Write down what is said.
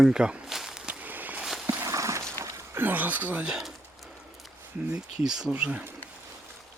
Можна сказати, не кисло вже.